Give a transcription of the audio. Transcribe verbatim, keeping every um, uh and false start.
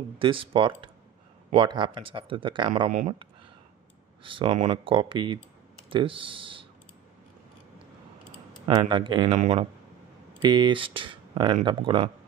This part, what happens after the camera movement. So I'm gonna copy this, and again I'm gonna paste, and I'm gonna